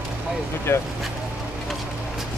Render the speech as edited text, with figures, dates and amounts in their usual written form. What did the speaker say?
Ok.